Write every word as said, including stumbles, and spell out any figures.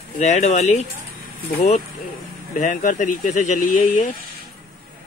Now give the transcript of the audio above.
Red वाली बहुत भयंकर तरीके से जली है ये।